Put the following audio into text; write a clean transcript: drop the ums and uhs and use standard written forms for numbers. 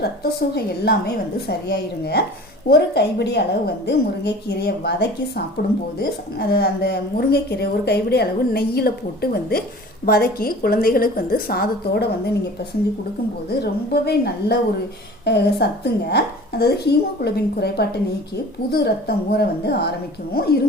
ரத்த சோகை எல்லாமே வந்து சரியாயிருங்க. ஒரு கைப்பிடி அளவு வந்து முருங்கைக்கீரையை வதக்கி சாப்பிடும்போது அந்த முருங்கைக்கீரை ஒரு கைப்பிடி அளவு நெய்யில் போட்டு வந்து வதக்கி குழந்தைகளுக்கு வந்து சாதத்தோடு வந்து நீங்கள் பிசைஞ்சு கொடுக்கும்போது ரொம்பவே நல்ல ஒரு சத்துங்க. அதாவது ஹீமோகுளோபின் குறைபாட்டை நீக்கி புது ரத்தம் ஊற வந்து ஆரம்பிக்கும்.